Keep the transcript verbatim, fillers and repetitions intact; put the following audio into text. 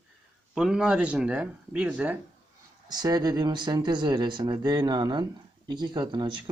Bunun haricinde bir de S dediğimiz sentez evresinde D N A'nın iki katına çıkıp